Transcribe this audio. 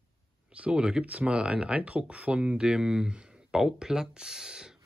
So, da gibt es mal einen Eindruck von dem Bauplatz.